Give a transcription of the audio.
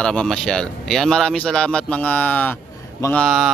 Mamasyal. Ayan, maraming salamat mga